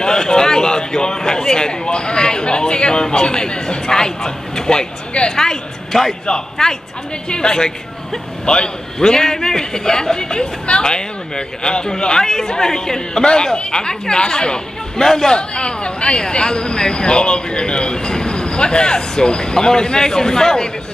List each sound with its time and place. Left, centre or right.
0.0 s speech: left
5.3 s a sound: centre
6.2 s speech: left
9.0 s speech: left
15.0 s speech: centre
15.3 s speech: left